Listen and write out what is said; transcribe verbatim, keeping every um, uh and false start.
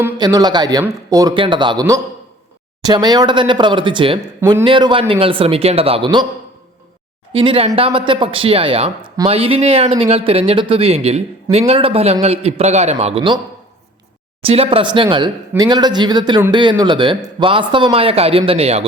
എന്നുള്ള കാര്യം ഓർക്കേണ്ടതാകുന്നു. ക്ഷമയോടെ തന്നെ പ്രവർത്തിച്ച് മുന്നേറുവാൻ നിങ്ങൾ ശ്രമിക്കേണ്ടതാകുന്നു. ഇനി രണ്ടാമത്തെ പക്ഷിയായ മയിലിനെയാണ് നിങ്ങൾ തിരഞ്ഞെടുത്തത് എങ്കിൽ നിങ്ങളുടെ ഫലങ്ങൾ ഇപ്രകാരമാകുന്നു. ചില പ്രശ്നങ്ങൾ നിങ്ങളുടെ ജീവിതത്തിലുണ്ട് എന്നുള്ളത് വാസ്തവമായ കാര്യം തന്നെയാകുന്നു.